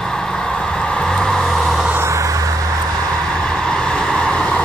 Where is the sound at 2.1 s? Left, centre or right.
Right.